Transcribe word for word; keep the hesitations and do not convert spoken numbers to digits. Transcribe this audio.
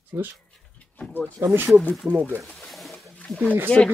Слышь? Вот. Там еще будет много. Ты их Я их.